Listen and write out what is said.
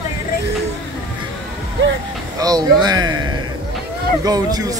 Oh man. We're going to